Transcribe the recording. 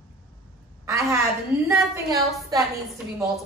I have nothing else that needs to be multiplied.